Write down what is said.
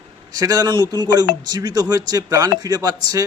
সেটা যেন নতুন করে উজ্জীবিত হয়েছে, প্রাণ ফিরে পাচ্ছে।